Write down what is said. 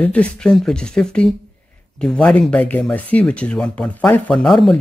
Strength, which is 50, dividing by gamma C, which is 1.5 for normal.